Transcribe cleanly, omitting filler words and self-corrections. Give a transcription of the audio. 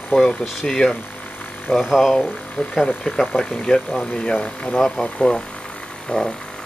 Coil to see what kind of pickup I can get on the Hauppauge coil.